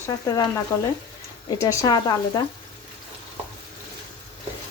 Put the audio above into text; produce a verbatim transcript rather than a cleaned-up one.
সাথে রান্না করলে এটা স্বাদ আলাদা।